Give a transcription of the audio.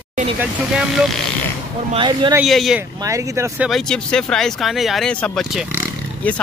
निकल चुके हैं हम लोग। और माहिर जो है ना, ये माहिर की तरफ से भाई चिप्स से फ्राइज खाने जा रहे हैं सब बच्चे। ये।